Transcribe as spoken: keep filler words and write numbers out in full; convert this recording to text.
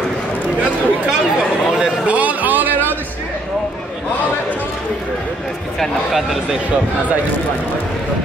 That's where we come from. All that, all, all that other shit. All that talk. Спеціально в кадр зайшов на задньому плані.